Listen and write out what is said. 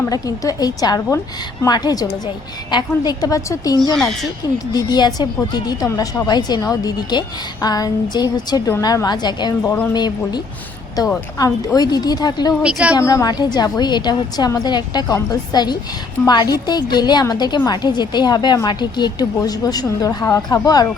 আমরা কিন্তু এই চার বোন মাঠে চলে যাই। এখন দেখতে পাচ্ছ তিনজন আছি, কিন্তু দিদি আছে, ভতিদি, তোমরা সবাই চেনো দিদিকে, আর যে হচ্ছে ডোনার মা, যাকে আমি বড় মেয়ে বলি। তো ওই দিদি থাকলেও হচ্ছে কি আমরা মাঠে যাবই, এটা হচ্ছে আমাদের একটা কম্পালসারি। বাড়িতে গেলে আমাদেরকে মাঠে যেতেই হবে। আর মাঠে গিয়ে একটু বসবো, সুন্দর হাওয়া খাবো, আর।